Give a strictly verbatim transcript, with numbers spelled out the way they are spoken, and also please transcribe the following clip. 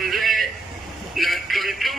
Mzee na tulituma.